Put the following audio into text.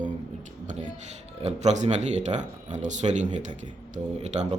মানে প্রক্সিমালি এটা হলো সোয়েলিং হয়ে থাকে। তো এটা আমরা।